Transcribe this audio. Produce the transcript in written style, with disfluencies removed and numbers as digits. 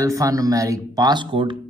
Alphanumeric passcode.